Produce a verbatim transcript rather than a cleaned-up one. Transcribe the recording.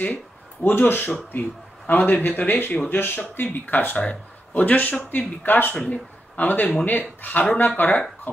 ওজস শক্তি, আমাদের ভেতরে সেই ওজস শক্তির বিকাশ হয়। ওজস শক্তির বিকাশ হলে আমাদের মনে ধারণা করার ক্ষমতা।